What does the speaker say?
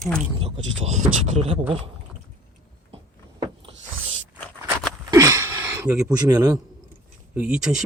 몇 가지 더 체크를 해보고, 여기 보시면은 2010.